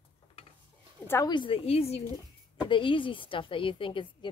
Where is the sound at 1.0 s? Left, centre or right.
Centre.